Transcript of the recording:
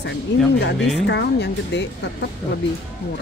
Ini nggak diskon, yang gede tetap lebih murah.